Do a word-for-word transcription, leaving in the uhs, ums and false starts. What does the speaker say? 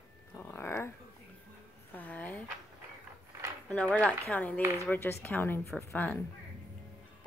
Four, five. No, we're not counting these. We're just counting for fun.